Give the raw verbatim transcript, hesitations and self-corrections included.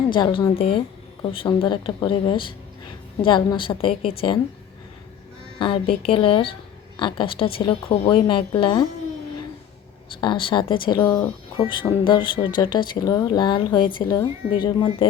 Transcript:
জানলা দিয়ে খুব সুন্দর একটা পরিবেশ, জানলার সাথে কিচেন। আর বিকেলের আকাশটা ছিল খুবই মেঘলা, আর সাথে ছিল খুব সুন্দর সূর্যটা ছিল লাল হয়েছিল ভিডিওর মধ্যে।